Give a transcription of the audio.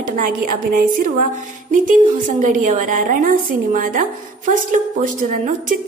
ನಟನಾಗಿ ಅಭಿನಯಿಸಿರುವ ನಿತಿನ್ ಹೊಸಂಗಡಿಯವರ ರಣ ಸಿನಿಮಾದ first look poster ಅನ್ನು ಚಿತ್ರ.